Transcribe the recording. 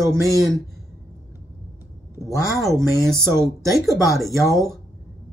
So, man, wow, man. So think about it, y'all.